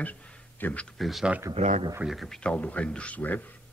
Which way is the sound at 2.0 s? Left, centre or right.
Right.